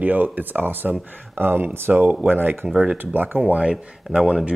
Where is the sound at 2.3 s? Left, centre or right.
Right.